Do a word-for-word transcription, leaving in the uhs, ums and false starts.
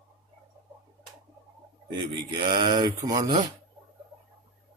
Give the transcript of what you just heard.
Here we go. Come on, huh?